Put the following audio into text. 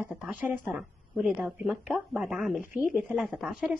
13 سنة، ولد بمكة بعد عام الفيل ب13.